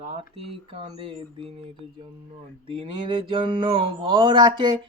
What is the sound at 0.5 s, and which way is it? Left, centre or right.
Speech, right.